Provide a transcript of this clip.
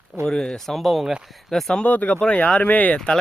ஒரு சம்பவங்க. இந்த சம்பவத்துக்கு அப்புறம் யாருமே தலை